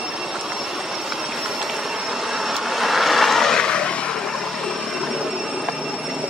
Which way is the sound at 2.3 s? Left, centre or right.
Centre.